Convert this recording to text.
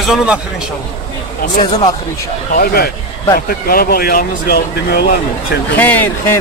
Sezonun axırı inşallah. Sezon axırı inşallah. Tahir bəy, artıq Qarabağ yalnız qaldı demək olarmı? Xeyr, xeyr.